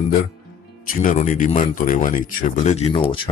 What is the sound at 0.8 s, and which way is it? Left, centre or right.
Speech, centre.